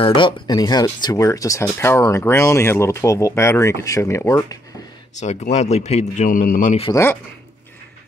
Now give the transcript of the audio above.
It up, and he had it to where it just had a power and a ground. He had a little 12-volt battery and could show me it worked. So I gladly paid the gentleman the money for that.